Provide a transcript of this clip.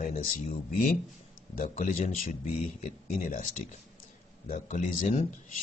Minus UB, the collision should be inelastic. The collision